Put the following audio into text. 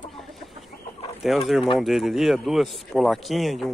Tem os irmãos dele ali, duas polaquinhas e um